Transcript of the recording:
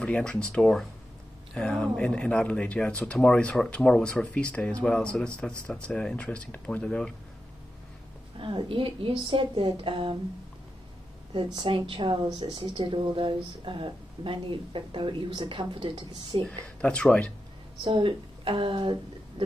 The entrance door in Adelaide. Yeah. So tomorrow was her feast day as well. So that's interesting to point that out. Wow. You said that that Saint Charles assisted all those, mainly though he was a comforter to the sick. That's right. So the